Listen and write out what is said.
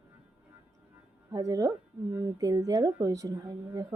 ভাজারও তেল দেওয়ারও প্রয়োজন হয়নি। দেখো।